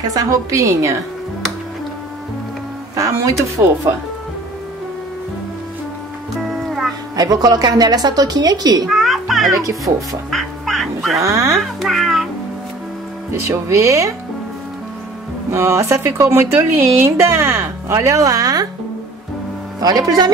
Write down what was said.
Essa roupinha. Tá muito fofa. Aí vou colocar nela essa touquinha aqui. Olha que fofa. Vamos lá. Deixa eu ver. Nossa, ficou muito linda. Olha lá. Olha pros amigos.